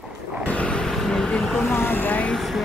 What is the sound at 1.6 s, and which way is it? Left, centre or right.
Speech, left.